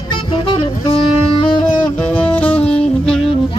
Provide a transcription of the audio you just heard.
(no speech)